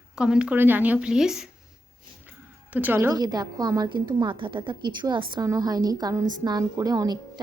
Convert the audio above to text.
Comment করে জানিও please. তো চলো। এদিকে দেখো আমার কিন্তু মাথা টাথা কিছু আশ্রানো হয়নি, কারণ স্নান করে অনেকটা।